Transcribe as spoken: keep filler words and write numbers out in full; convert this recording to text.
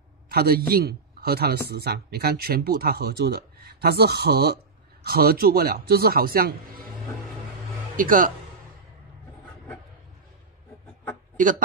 它的印和它的食伤，你看全部它合住的，它是合合住不了，就是好像一个一个。